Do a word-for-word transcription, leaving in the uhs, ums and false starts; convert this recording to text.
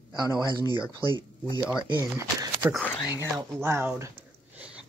I don't know, it has a New York plate. We are in for crying out loud.